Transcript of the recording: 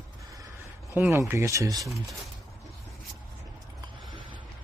홍량 비개처 있습니다.